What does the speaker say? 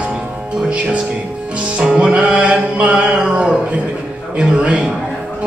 Of a chess game, someone I admire, or a picnic in the rain.